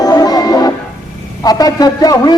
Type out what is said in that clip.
आता चर्चा होईल.